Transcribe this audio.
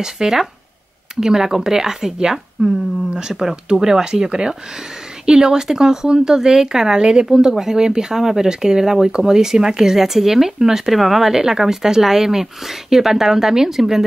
Esfera, que me la compré hace ya, no sé, por octubre o así yo creo. Y luego este conjunto de canalé de punto, que parece que voy en pijama, pero es que de verdad voy comodísima, que es de H&M, no es premama, ¿vale? La camiseta es la M y el pantalón también, simplemente.